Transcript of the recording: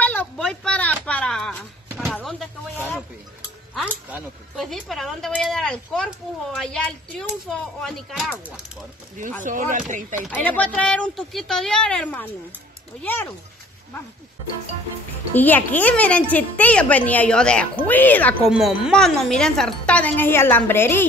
Voy para ¿dónde es que voy a dar? Canopy. ¿Ah? Canopy. Pues sí, ¿para dónde voy a dar? ¿Al Corpus o allá al Triunfo o a Nicaragua? De un solo al 33. Ahí les voy a traer un tuquito de oro, hermano. ¿Oyeron? Vamos. Y aquí, miren, chitillos, venía yo de juida como mono, miren, sartada en ese alambrerillo.